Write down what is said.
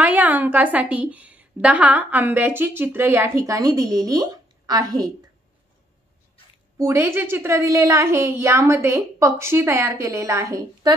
या अंकासाठी 10 आंब्याची चित्र या ठिकाणी दिलेली आहेत. पुढे जे चित्र दिलेलं आहे यामध्ये पक्षी तयार केलेला आहे. तर